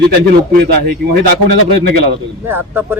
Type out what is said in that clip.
त्यांची लोकप्रियता आहे किंवा हे दाखवण्याचा प्रयत्न केला जातो? नाही, आतापर्यंत.